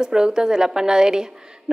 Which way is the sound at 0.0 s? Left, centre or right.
Centre.